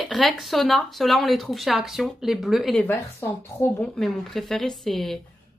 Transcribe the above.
Rexona, ceux-là on les trouve chez Action. Les bleus et les verts sont trop bons. Mais mon préféré c'est...